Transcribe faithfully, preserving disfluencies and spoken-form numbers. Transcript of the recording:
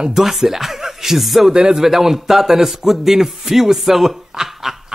Doaselea. Și zău de neț vedea un tată născut din fiul său.